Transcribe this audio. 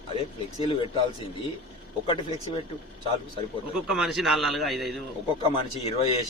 అదే ఫ్లెక్సీలు పెట్టాల్సింది ఒకటి ఫ్లెక్సీ పెట్టు చాలు, సరిపోతుంది. ఒక్కొక్క మనిషి 4 4 5 5. ఒక్కొక్క మనిషి 20.